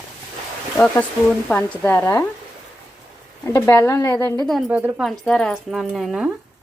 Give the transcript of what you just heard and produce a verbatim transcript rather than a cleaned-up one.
ఒక స్పూన్ పంచదార. అంటే బెల్లం లేదండి, దాని బదులు పంచదార వేస్తున్నాను నేను.